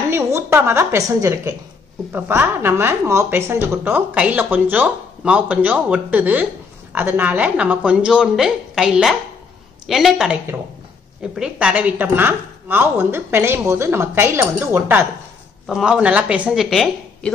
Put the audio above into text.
தண்ணி ஊற்றாம தான் பிசைஞ்சிருக்கேன். இப்போப்பா நம்ம மாவு பிசைஞ்சுக்கிட்டோம். கையில் கொஞ்சம் மாவு கொஞ்சம் ஒட்டுது, அதனால் நம்ம கொஞ்சோண்டு கையில் எண்ணெய் தடவிக்கிறோம். இப்படி தடவிட்டோம்னா மாவு வந்து பிணையும் போது நம்ம கையில் வந்து ஒட்டாது. இப்போ மாவு நல்லா பிசைஞ்சிட்டேன். இது.